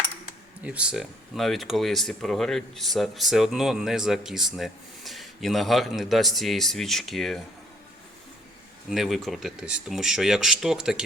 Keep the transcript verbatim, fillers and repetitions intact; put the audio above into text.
І все. Навіть коли якщо прогорить, все одно не закисне. І нагар не дасть цієї свічки не викрутитись, тому що як шток, так.